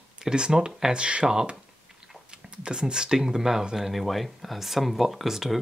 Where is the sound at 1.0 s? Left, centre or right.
Right.